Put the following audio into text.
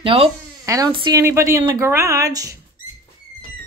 Nope, I don't see anybody in the garage.